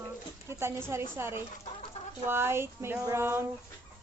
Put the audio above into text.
Kita niyo sari-sari. White, may brown.